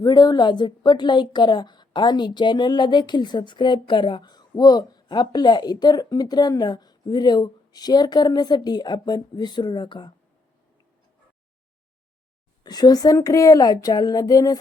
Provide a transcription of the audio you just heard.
व्हिडिओला झटपट लाईक करा आणि चॅनलला देखील सबस्क्राईब करा व आपल्या इतर मित्रांना व्हिडिओ शेअर करण्यासाठी आपण विसरू नका. श्वसनक्रियेला चालना देण्यासाठी.